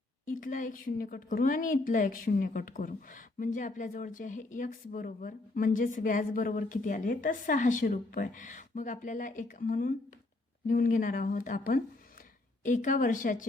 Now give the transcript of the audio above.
इथला एक शून्य कट करू आणि इथला एक शून्य कट करू. म्हणजे आपल्याजवळ जे आहे यक्स बरोबर, म्हणजेच व्याज बरोबर किती आले तर 600 रुपये. मग आपल्याला एक म्हणून लिहून घेणार आहोत आपण एका वर्षाचे.